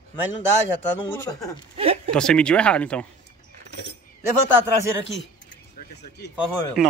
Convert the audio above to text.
Mas não dá, já tá no último. Então você mediu errado, então. Levanta a traseira aqui. Será que é essa aqui? Por favor, meu. Não.